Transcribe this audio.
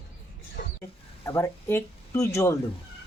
এবার একটু জল দেবো।